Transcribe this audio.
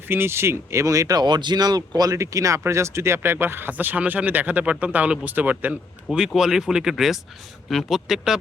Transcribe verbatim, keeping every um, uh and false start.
Finishing এবং এটা original quality কিনা আপনারা জাস্ট যদি আপনি একবার হাতের সামনাসামনি দেখাতে পারতাম, তাহলে বুঝতে পারতেন। খুবই কোয়ালিটিফুল একটি ড্রেস। প্রত্যেকটা।